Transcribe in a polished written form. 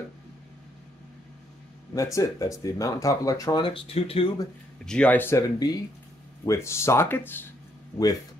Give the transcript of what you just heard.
And that's it. That's the Mountaintop Electronics 2-tube GI7B with sockets, with